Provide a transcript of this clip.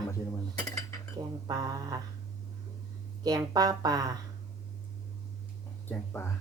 มาที่มัน แกงปลา แกงป้าปลา แกงป่า